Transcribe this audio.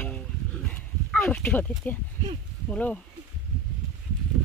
Chuột thế kia. Mù lô.